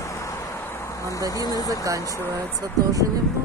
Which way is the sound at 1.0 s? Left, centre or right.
Left.